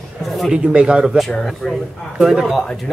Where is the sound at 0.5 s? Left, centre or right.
Centre.